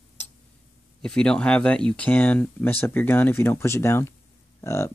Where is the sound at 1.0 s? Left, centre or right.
Centre.